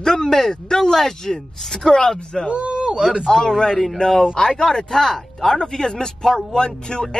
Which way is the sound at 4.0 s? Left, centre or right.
Centre.